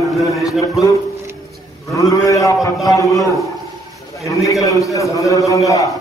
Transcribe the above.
విడుదల చేసినప్పుడు 2014లో ఎన్నికలు వచ్చిన సందర్భంగా.